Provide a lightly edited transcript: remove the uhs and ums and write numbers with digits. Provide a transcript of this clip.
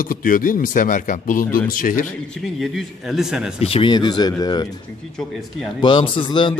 Kutluyor değil mi Semerkant bulunduğumuz şehir? 2750 senesini. 2750, evet. Çünkü çok eski yani. Bağımsızlığın.